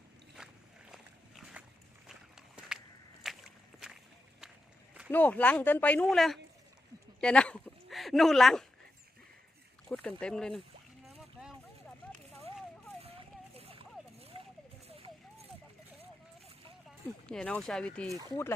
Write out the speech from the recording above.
โน่ลังเดินไปนู่นเลย เจ๊เนา นู่นลัง ขุดกันเต็มเลยนะ เนี่ยเราใช้วิธีคูดเลย